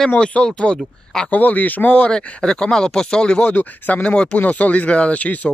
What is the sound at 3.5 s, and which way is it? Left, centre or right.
Speech, left.